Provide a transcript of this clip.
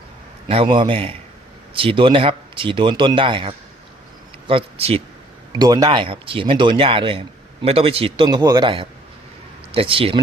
นะครับพ่อแม่ ฉีดโดนนะครับ ฉีดโดนต้นได้ครับ ก็ฉีดโดนได้ครับ ฉีดไม่โดนหญ้าด้วยครับไม่ต้องไปฉีดต้นข้าวโพดก็ได้ครับ แต่ฉีดมัน